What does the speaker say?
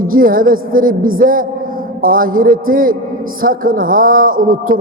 Hevesleri bize ahireti sakın ha unutturmasın.